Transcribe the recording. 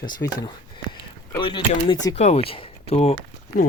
Зараз витягну. Коли людям не цікавить, то, ну,